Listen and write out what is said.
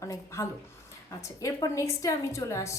অনেক ভালো। আচ্ছা, এরপর নেক্সটে আমি চলে আসি।